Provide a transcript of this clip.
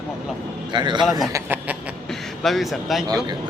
கண்டிப்பா. Love you sir, thank you. Okay.